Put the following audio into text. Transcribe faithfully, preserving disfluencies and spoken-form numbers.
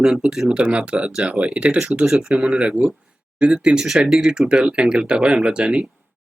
গুণন প্রতিসমতার মাত্রা যা হয়। এটা একটা সূত্র সবসময় মনে রাখবো। যদি তিনশো ষাট ডিগ্রি টোটাল অ্যাঙ্গেলটা হয়, আমরা জানি।